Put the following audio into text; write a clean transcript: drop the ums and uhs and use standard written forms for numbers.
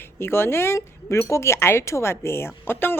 이거는 물고기 알초밥이에요. 어떤